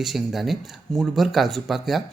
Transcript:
शेंगदाणे, मूठभर काजूपाक या.